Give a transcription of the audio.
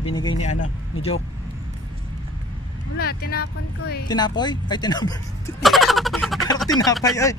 Binigay ni ano, ni Joke. Wala, tinapon ko eh. Tinapoy? Ay, tinapay. Kala ko tinapay. Ay.